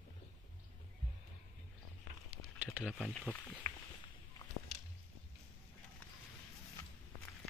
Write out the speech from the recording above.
Ada 8 box.